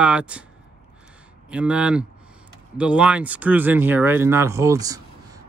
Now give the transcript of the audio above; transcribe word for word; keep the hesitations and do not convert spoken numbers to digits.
And then the line screws in here, right? And that holds.